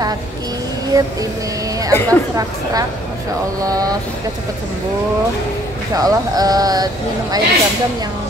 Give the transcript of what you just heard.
Sakit ini apa serak-serak, Masya Allah, semoga cepat sembuh. Insya Allah minum air zam-zam yang